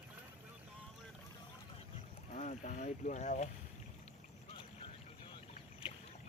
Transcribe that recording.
હા, ત્યાં એટલું આવે.